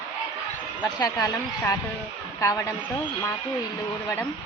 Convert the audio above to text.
వర్షాకాలం స్టార్ట్ కావడంతో మాకు ఇల్లు ఊడవడం.